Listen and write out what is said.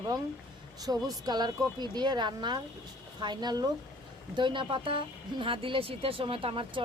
এবং সবুজ colour copy দিয়ে রান্নার ফাইনাল লুক। ধইনা পাতা না দিলে শীতের সময় তো আমার।